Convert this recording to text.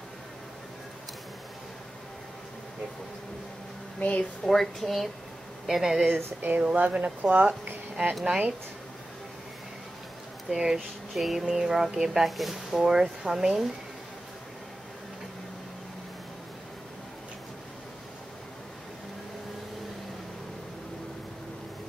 May 14th, and it is 11 o'clock at night. There's Jamie rocking back and forth, humming.